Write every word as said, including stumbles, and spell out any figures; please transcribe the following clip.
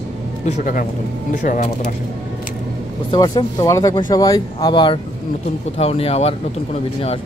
দুশো টাকার মতন, দুশো টাকার মতন আসে, বুঝতে পারছেন? তো ভালো থাকবেন সবাই, আবার নতুন কোথাও নিয়ে আবার নতুন কোনো ভিডিও নিয়ে আসবো।